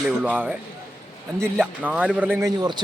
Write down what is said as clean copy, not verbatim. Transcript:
ഉള്ളൂ ആകെ. അഞ്ചില്ല, 4 പ്രളയം കഴിഞ്ഞ് കുറച്ച്.